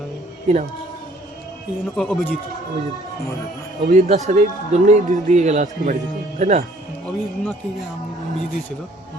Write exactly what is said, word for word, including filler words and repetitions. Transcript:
কি নাম? কি যেন, অ- অভিজিৎ। অভিজিৎ। অভিজিৎ দাস সাথেই জন্যই দিয়ে- দিয়ে গেল আজকে বাড়িতে, তাই না? অভিজিৎ না কি অভিজিৎই ছিল।